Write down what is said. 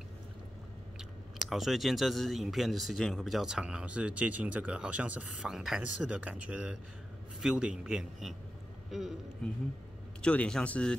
好，所以今天这支影片的时间也会比较长啊，是接近这个好像是访谈式的感觉的 feel 的影片，嗯哼，就有点像是。